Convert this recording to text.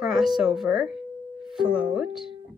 Cross over, float.